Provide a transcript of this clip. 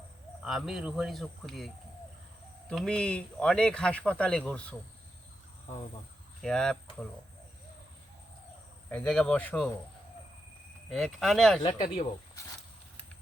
আমি রুহানি চক্ষু দিয়ে দেখি। তুমি অনেক হাসপাতালে ঘুরছো। হ্যাঁ বাবা। ক্যাপ খোলো, এই জায়গায় বসো, এখানে আসো। লেটকা দিয়ে বাবু।